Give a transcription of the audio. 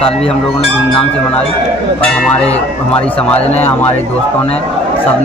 साल भी हम लोगों ने धूमधाम से मनाई और हमारी समाज ने, हमारे दोस्तों ने, सब।